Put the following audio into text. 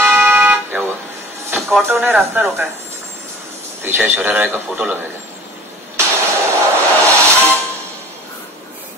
क्या हुआ? ऑटो ने रास्ता रोका है। पीछे ऐश्वर्या राय का फोटो लगा है।